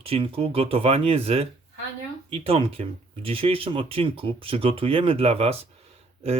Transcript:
Odcinku Gotowanie z Hanią i Tomkiem. W dzisiejszym odcinku przygotujemy dla Was.